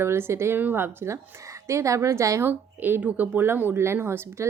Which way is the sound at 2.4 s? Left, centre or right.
Right.